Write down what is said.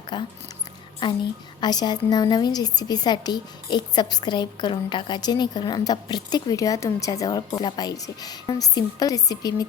आणि अशा नवनवीन रेसिपीसाठी एक सबस्क्राईब करून टाका, जेणेकरून आमचा प्रत्येक व्हिडिओ हा तुमच्याजवळ पोचला पाहिजे. सिम्पल रेसिपी मी.